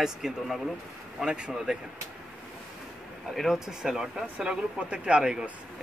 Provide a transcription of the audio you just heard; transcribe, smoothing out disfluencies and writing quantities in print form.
কিন্তু ওড়নাগুলো অনেক সুন্দর দেখেন। আর এটা হচ্ছে সালোয়ারটা, সালোয়ারগুলো প্রত্যেকটা 2.5 গজ।